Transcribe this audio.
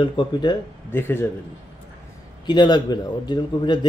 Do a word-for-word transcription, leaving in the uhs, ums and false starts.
কপিটা দেখে যাবেন, কিনা লাগবে না, অরিজিনাল কপিটা।